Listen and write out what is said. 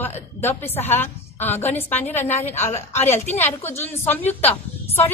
दप्पे शाह, गणेश पाण्डे र नारायण अर्याल तिनीहरूको जुन संयुक्त।